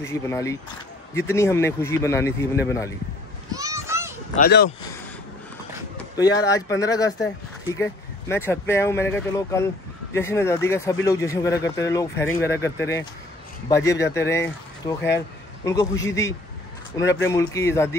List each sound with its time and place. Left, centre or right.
0.0 s speech: centre
3.5 s children playing: centre
4.4 s speech: left
6.1 s a man's voice: centre